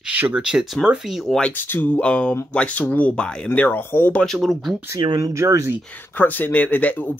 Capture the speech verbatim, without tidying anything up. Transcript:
Sugar Tits Murphy likes to um likes to rule by. And there are a whole bunch of little groups here in New Jersey sitting there that.